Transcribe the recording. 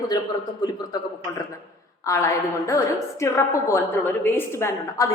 കുതിരപ്പുറത്തും പുലിപ്പുറത്തൊക്കെ പൊയ്ക്കൊണ്ടിരുന്ന ആളായതുകൊണ്ട് ഒരു സ്റ്റിറപ്പ് പോലത്തുള്ള ഒരു വേസ്റ്റ് ബാൻഡ് ഉണ്ട്, അത്.